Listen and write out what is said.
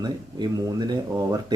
ഈ 3-നെ ഓവർടേക്ക്.